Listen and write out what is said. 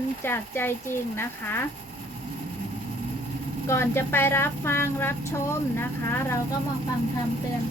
จากใจจริงนะคะ ก่อนจะไปรับฟังรับชมนะคะ เราก็มาฟังคำเตือน